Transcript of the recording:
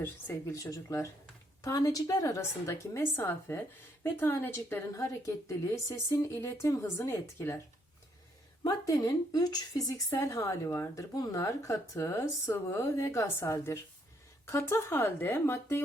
Sevgili çocuklar. Tanecikler arasındaki mesafe ve taneciklerin hareketliliği sesin iletim hızını etkiler. Maddenin 3 fiziksel hali vardır. Bunlar katı, sıvı ve gaz haldir. Katı halde maddeyi